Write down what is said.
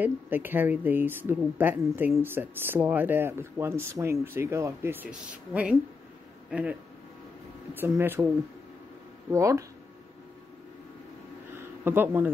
They carry these little baton things that slide out with one swing. So you go like this, you swing, and it's a metal rod. I got one of